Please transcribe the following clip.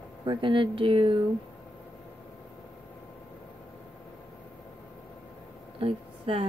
We're gonna do like that.